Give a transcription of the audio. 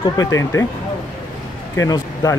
Competente que nos da.